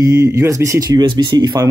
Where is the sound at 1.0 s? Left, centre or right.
Right.